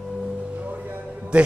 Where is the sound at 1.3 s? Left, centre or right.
Right.